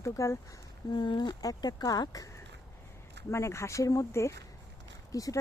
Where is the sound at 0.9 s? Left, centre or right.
Left.